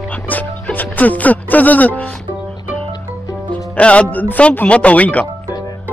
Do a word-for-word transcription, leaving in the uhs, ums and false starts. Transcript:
ちょ、ちょ、ちょ、ちょ、ちょ。え、あ、さんぷん待った方がいいんか。